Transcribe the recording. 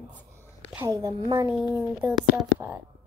Pay them money and build stuff, but.